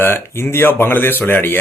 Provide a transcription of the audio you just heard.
India Bangladesh விளையாடிய.